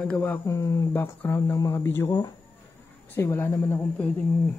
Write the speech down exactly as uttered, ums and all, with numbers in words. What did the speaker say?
Ginagawa kong background ng mga video ko. Kasi wala naman akong pwedeng.